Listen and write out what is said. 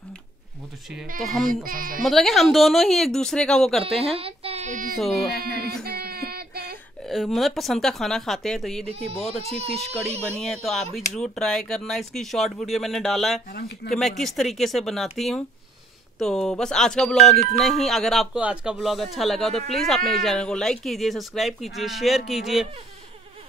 बहुत अच्छी है। तो हम मतलब कि हम दोनों ही एक दूसरे का वो करते हैं, तो मतलब पसंद का खाना खाते हैं। तो ये देखिए बहुत अच्छी फिश कड़ी बनी है, तो आप भी ज़रूर ट्राई करना। इसकी शॉर्ट वीडियो मैंने डाला है कि मैं किस तरीके से बनाती हूँ। तो बस आज का ब्लॉग इतना ही। अगर आपको आज का ब्लॉग अच्छा लगा तो प्लीज़ आप मेरे चैनल को लाइक कीजिए, सब्सक्राइब कीजिए, शेयर कीजिए।